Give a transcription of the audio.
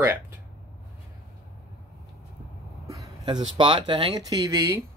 Prepped. Has a spot to hang a TV.